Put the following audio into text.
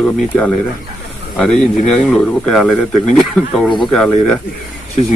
ꯃꯤ ꯀꯌꯥ ꯂꯩꯔꯦ, ꯑꯗꯩ ꯏꯟꯖꯤꯅꯤꯌꯥꯔꯤꯡ ꯂꯣꯏꯔꯨꯕ ꯀꯌꯥ ꯂꯩꯔꯦ, ꯇꯦꯛꯅꯤꯀꯦꯜ ꯇꯧꯔꯨꯕ ꯀꯌꯥ ꯂꯩꯔꯦ꯫ ꯁꯤꯁꯤꯡ꯫